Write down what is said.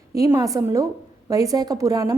ఈ మాసంలో వైశాఖ పురాణం.